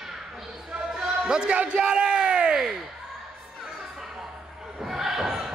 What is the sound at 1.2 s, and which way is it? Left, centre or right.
Music, centre.